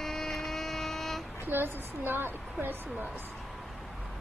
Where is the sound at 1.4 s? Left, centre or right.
Right.